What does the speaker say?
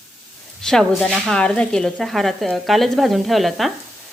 साबुदाणा हा अर्धा किलोचा, हा कालच भाजून ठेवला होता.